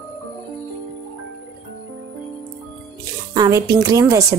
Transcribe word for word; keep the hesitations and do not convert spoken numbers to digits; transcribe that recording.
ആ whipping cream.